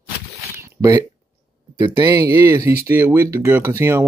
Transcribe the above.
But the thing is, he's still with the girl because he don't